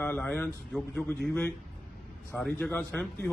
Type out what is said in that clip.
الائنس جگ جگ جیوے، ساری جگہ سہمتی۔